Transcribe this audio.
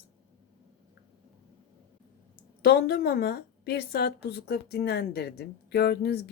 Dondurmamı 1 saat buzlukta dinlendirdim. Gördüğünüz